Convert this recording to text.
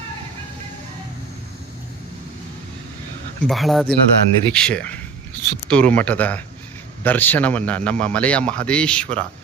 ಬಹಳ ದಿನದ ನಿರೀಕ್ಷೆ ಸುತ್ತೂರು ಮಠದ ದರ್ಶನವನ್ನು ನಮ್ಮ ಮಲೆಯ ಮಹದೇಶ್ವರ.